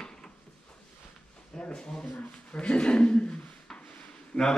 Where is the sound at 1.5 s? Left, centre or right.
Left.